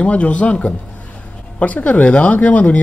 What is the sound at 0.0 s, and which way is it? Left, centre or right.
Speech, left.